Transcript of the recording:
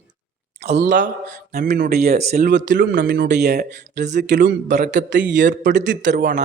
அல்லாஹ் நம்மினுடைய செல்வத்திலும் நம்மினுடைய ரிசுக்கிலும் பரக்கத்தை ஏற்படுத்தி தருவானாக.